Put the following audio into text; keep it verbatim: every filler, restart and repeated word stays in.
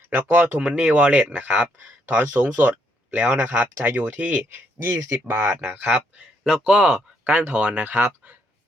แล้วก็ True Money Wallet นะครับ ถอนสูงสุดแล้วนะครับ จะอยู่ที่ ยี่สิบ บาทนะครับ แล้วก็การถอนนะครับ